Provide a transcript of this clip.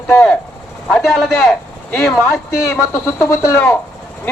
ಅದೇ ಅಲ್ಲದೆ ಈ ಮಾಸ್ತಿ ಮತ್ತು ಸುತ್ತಮುತ್ತಲು.